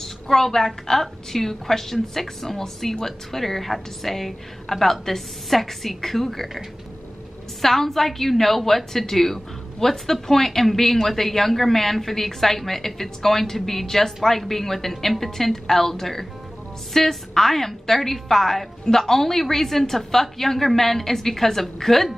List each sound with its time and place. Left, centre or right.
0.0 s a woman's voice: centre
7.6 s a woman's voice: centre